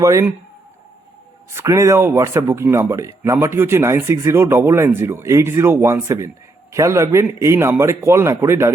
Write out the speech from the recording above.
পারেন স্ক্রিনে দেওয়া হোয়াটসঅ্যাপ বুকিং নাম্বারে। নাম্বারটি হচ্ছে 9609908017। খেয়াল রাখবেন, এই নাম্বারে কল না করে ডাইরেক্ট।